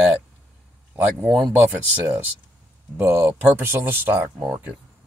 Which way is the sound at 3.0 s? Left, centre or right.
Right.